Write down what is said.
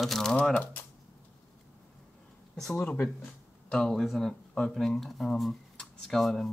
Open right up. It's a little bit dull, isn't it, opening Scarlet and